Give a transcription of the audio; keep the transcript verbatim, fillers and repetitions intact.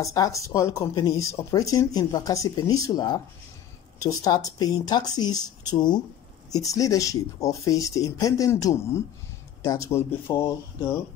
Has asked oil companies operating in Bakassi Peninsula to start paying taxes to its leadership or face the impending doom that will befall the.